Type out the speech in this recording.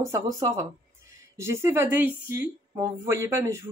Ça ressort. J'ai S'évader ici. Bon, vous voyez pas, mais je vous